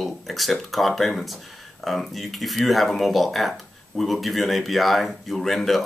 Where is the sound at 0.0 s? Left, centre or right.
Centre.